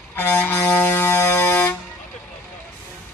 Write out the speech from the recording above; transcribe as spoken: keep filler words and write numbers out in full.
(no speech)